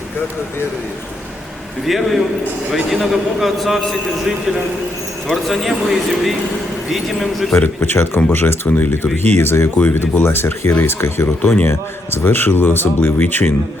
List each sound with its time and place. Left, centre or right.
1.8 s a man's voice: centre
5.3 s a man's voice: centre
7.8 s speech: left